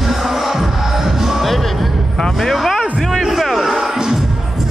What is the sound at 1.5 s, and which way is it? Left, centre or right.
Music, centre.